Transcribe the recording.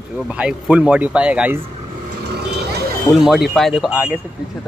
वो भाई full modify है guys, full modify. देखो आगे से पीछे तक।